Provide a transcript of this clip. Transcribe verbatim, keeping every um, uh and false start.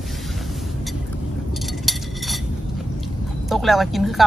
ตกแล้วก็กินคือเก่า